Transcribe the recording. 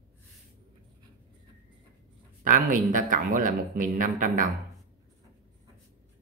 8.000 ta cộng với là 1.500 đồng.